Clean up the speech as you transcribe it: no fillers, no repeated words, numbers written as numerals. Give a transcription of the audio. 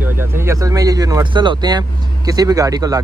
वजह से। असल में ये यूनिवर्सल होते हैं, किसी भी गाड़ी को लग।